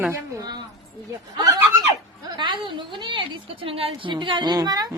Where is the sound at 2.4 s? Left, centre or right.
Right.